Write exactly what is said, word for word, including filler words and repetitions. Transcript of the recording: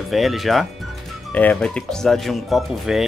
Velha já. É, vai ter que precisar de um copo velho.